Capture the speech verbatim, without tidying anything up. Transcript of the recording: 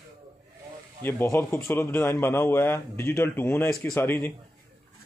ये बहुत खूबसूरत डिज़ाइन बना हुआ है, डिजिटल टून है इसकी सारी जी।